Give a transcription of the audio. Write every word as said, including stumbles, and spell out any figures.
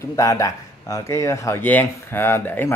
Chúng ta đặt cái thời gian để mà.